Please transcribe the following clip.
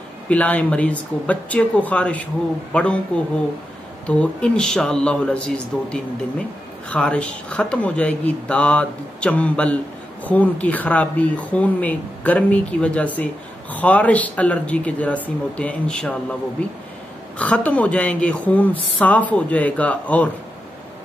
पिलाएं मरीज़ को, बच्चे को खारिश हो, बड़ों को हो, तो इंशाअल्लाहुल अज़ीज़ 2-3 दिन में खारिश ख़त्म हो जाएगी। दाद, चंबल, खून की खराबी, खून में गर्मी की वजह से खारिश, एलर्जी के जरासीम होते हैं, इंशाअल्लाह वो भी ख़त्म हो जाएंगे, खून साफ हो जाएगा और।